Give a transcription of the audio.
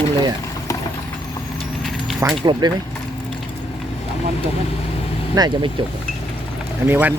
นเลยอ่ะ ฝังกลบได้ไหม 3 วันจบไหม น่าจะไม่จบอะอันนี้วัน